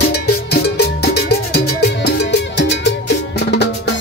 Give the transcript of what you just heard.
(no speech)